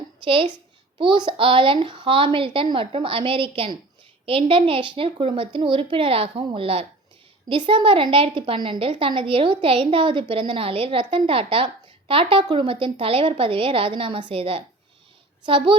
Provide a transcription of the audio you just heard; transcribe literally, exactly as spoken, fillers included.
Chase, பூஸ் Alan Hamilton மற்றும் American international குழுமத்தின் உறுப்பினராகவும் உள்ளார். டிசம்பர் ரெண்டாயிரத்தி பன்னெண்டில் தனது எழுபத்தி ஐந்தாவது பிறந்த நாளில் ரத்தன் டாடா டாடா குழுமத்தின் தலைவர் பதவியை ராஜினாமா செய்தார். சபூர்.